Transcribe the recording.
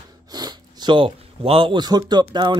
So while it was hooked up down